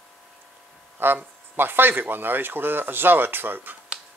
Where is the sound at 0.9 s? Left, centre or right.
Right.